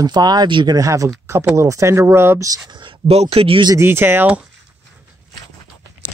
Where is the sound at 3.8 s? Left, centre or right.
Right.